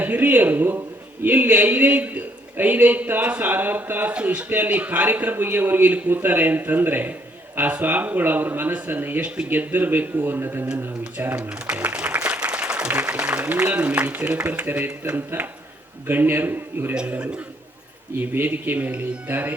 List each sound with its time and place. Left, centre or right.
0.0 s a man's voice: right
11.3 s speech: centre
11.8 s applause: right
13.0 s a man's voice: right
16.9 s speech: centre
18.2 s speech: right